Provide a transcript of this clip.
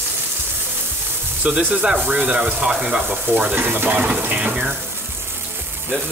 So this is that roux that I was talking about before that's in the bottom of the pan here. This is